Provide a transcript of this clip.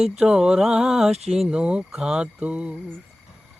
84નું ખાતું.